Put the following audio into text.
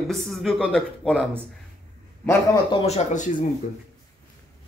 Biz sizni do'konda kutib qolamiz. Marhamat, tomosha qilishingiz mumkin.